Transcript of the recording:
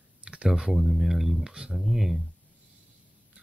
Диктофонами Olympus, они.